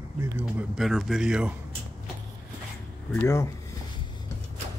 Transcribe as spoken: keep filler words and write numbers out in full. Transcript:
Maybe a little bit better video. Here we go.